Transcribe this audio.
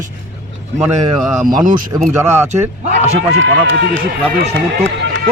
মানে মানুষ এবং যারা আছে আশেপাশে পাড়া প্রতিবেশী ক্লাবের সমর্থক।